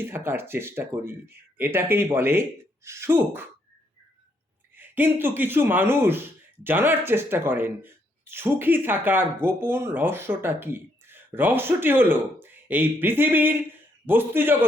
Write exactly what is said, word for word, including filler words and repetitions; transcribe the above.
থাকার চেষ্টা করি, এটাকেই বলে সুখ। কিন্তু কিছু মানুষ জানার চেষ্টা করেন সুখী থাকার গোপন রহস্যটা কি। রহস্যটি হলো এই পৃথিবীর বস্তুজগৎ।